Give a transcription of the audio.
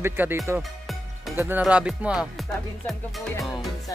Rabbit ka dito. Ang ganda ng rabbit mo ah. Sa pinsan ko po yan. Oh.